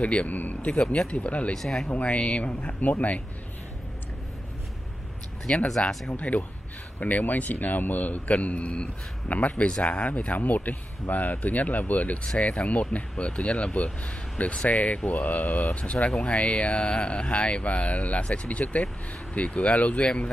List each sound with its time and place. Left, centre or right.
0.0 s speech: left
1.5 s speech: centre
1.9 s speech: left
5.5 s speech: left